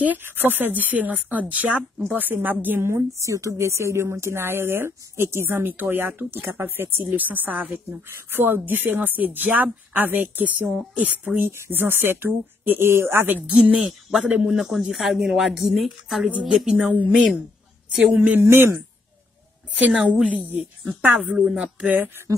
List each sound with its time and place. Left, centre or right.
0.0 s speech: right
2.9 s speech: right
13.7 s a woman's voice: centre
16.8 s speech: right
17.1 s speech: centre
18.1 s speech: centre
18.4 s speech: right
19.7 s speech: centre
21.2 s speech: centre